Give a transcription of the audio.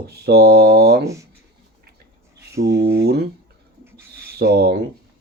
202